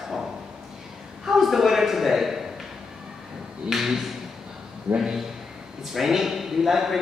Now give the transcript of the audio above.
Oh. How is the weather today? It is rainy. It's rainy? Do you like rainy?